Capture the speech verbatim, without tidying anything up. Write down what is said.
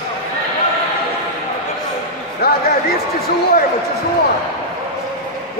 Да, да, видишь, тяжело ему, тяжело.